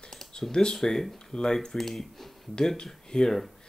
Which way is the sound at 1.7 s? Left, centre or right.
Centre.